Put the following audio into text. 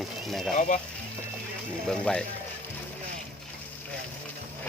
นะครับ เอาปะ นี่เบิ่งไว้